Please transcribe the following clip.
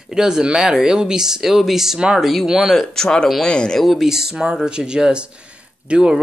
It doesn't matter. It would be smarter. You want to try to win. It would be smarter to just do a